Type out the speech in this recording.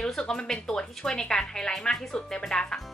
รู้สึกว่ามันเป็นตัวที่ช่วยในการไฮไลท์มากที่สุดในบรรดาสาม